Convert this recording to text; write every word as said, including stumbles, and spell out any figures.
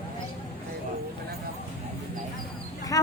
ข้าว